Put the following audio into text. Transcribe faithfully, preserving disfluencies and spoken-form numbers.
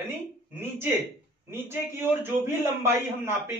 यानी नीचे नीचे की ओर जो भी लंबाई हम नापेंगे।